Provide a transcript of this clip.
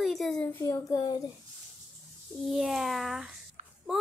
Really doesn't feel good. Yeah.